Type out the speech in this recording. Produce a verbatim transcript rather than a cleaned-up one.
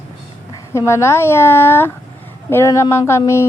Himalaya. Meron naman kaming